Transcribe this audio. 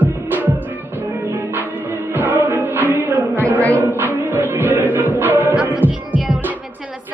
Right. I'm forgetting ghetto living till the